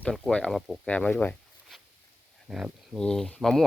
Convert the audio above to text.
ต้นกล้วยเอามาปลูกแซมไว้ด้วย นะครับมีมะม่วง